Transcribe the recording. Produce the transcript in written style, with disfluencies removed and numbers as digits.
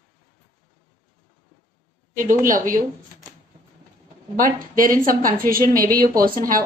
They do love you, but they're in some confusion. Maybe your person have